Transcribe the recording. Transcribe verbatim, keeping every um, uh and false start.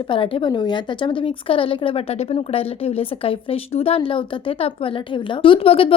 पराठे बनवूया. त्याच्यामध्ये मिक्स करायला इकडे बटाटे पण उकडायला ठेवले. सकाळी फ्रेश दूध आणलं होतं, ते तापवायला ठेवलं. दूध बघत.